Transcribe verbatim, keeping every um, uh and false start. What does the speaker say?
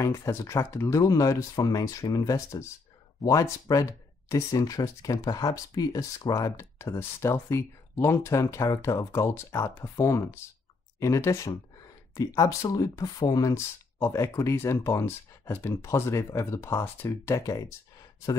Has attracted little notice from mainstream investors. Widespread disinterest can perhaps be ascribed to the stealthy, long-term character of gold's outperformance. In addition, the absolute performance of equities and bonds has been positive over the past two decades, so